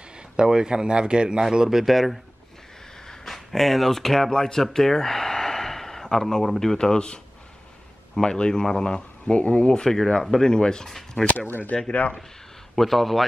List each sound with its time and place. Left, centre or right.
0.4 s speech: right
1.5 s speech: centre
1.9 s speech: centre
3.3 s speech: centre
4.3 s speech: left
4.7 s gasp: centre
6.8 s speech: left
8.3 s speech: left
9.3 s speech: left
9.6 s speech: left
9.8 s speech: centre
11.2 s speech: left
11.9 s speech: left
12.7 s speech: centre